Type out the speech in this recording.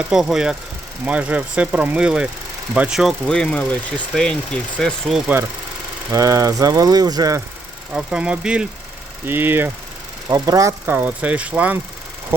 Того, як майже все промили, бачок вимили, чистенький, все супер. Завели вже автомобіль, і обратка, оцей шланг.